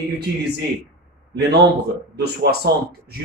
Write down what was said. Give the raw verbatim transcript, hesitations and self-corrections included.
Utiliser les nombres de soixante.